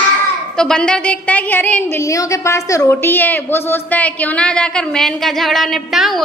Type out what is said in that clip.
तो बंदर देखता है कि अरे इन बिल्लियों के पास तो रोटी है। वो सोचता है क्यों ना जाकर मैं इनका झगड़ा निपटाऊं।